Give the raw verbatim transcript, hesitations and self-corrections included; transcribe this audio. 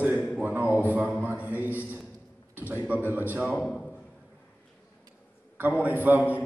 Wanaofahamu Money Heist, tutaimba Bella Ciao. Kama unaifahamu.